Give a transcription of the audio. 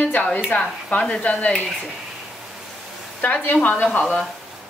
搅一下，防止粘在一起，炸金黄就好了。